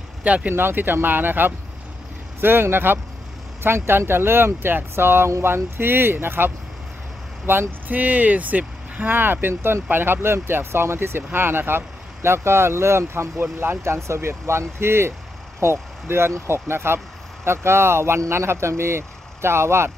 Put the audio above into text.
ญาติพี่น้องที่จะมานะครับ ซึ่งนะครับ ช่างจันจะเริ่มแจกซองวันที่นะครับ วันที่ 15 เป็นต้นไปนะครับ เริ่มแจกซองวันที่ 15 นะครับ แล้วก็เริ่มทำบุญร้านจันเสอร์วิสวันที่ 6 เดือน 6 นะครับ แล้วก็วันนั้นนะครับจะมีเจ้าอาวาส